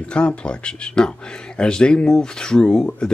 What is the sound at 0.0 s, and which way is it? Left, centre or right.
Speech, left.